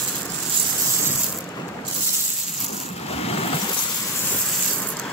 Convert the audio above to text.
(no speech)